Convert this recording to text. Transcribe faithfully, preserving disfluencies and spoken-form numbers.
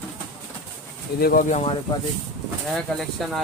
ये देखो अभी हमारे पास एक नया कलेक्शन आया।